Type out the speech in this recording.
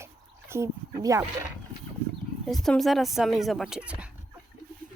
Taki biały. Zresztą zaraz sami zobaczycie.